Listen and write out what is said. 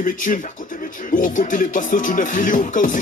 Mes thunes. Ou recompter les bastos du 9 millions au cas où.